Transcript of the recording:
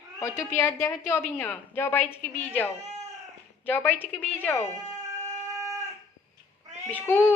অত পেঁয়াজ দেখাতে হবে না, যাও বাড়ি থেকে বেরিয়ে যাও, যাও বাড়ি থেকে বেরিয়ে যাও। বিস্কুট।